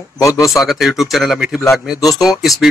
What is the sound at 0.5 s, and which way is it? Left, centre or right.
Speech, centre.